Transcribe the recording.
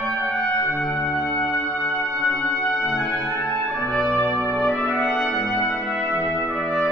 (no speech)